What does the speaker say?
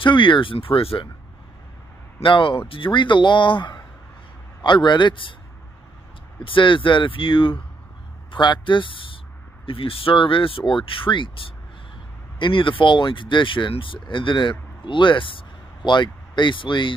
2 years in prison. Now, did you read the law? I read it. It says that if you practice, if you service or treat any of the following conditions, and then it lists like basically